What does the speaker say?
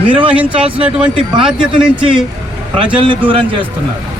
నిర్వహించాల్సినటువంటి బాధ్యత నుంచి ప్రజల్ని దూరం చేస్తున్నారు.